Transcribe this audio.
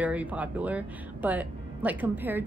Very popular, but like compared